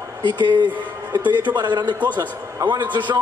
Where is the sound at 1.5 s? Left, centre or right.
Right.